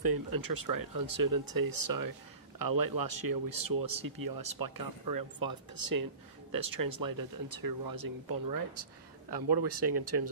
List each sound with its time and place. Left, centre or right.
0.0 s speech: right